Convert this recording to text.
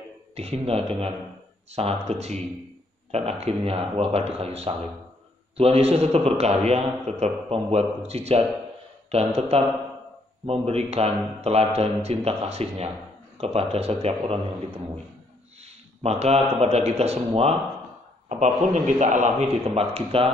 dihina dengan sangat keji, dan akhirnya wafat di kayu salib. Tuhan Yesus tetap berkarya, tetap membuat mukjizat, dan tetap memberikan teladan cinta kasihnya kepada setiap orang yang ditemui. Maka kepada kita semua, apapun yang kita alami di tempat kita,